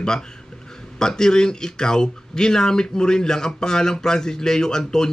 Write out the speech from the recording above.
Diba? Pati rin ikaw, ginamit mo rin lang ang pangalang Francis Leo Antonio.